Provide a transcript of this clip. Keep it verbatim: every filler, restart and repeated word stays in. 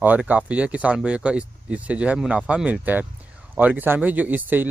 और काफ़ी जो है किसान भाइयों का इस इससे जो है मुनाफा मिलता है। और किसान भाई जो इससे।